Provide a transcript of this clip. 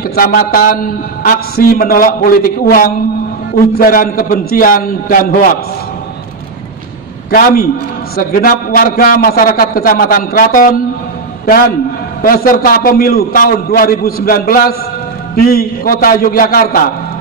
Kecamatan aksi menolak politik uang, ujaran kebencian, dan hoaks. Kami, segenap warga masyarakat Kecamatan Kraton dan peserta pemilu tahun 2019 di Kota Yogyakarta.